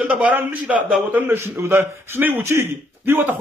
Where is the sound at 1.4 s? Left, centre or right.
Right.